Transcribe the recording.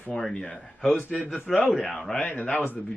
California hosted the Throwdown, right? And that was the